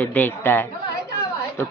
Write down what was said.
देखता है। तो।